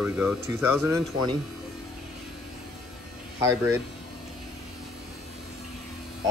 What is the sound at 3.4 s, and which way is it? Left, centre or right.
Speech, centre.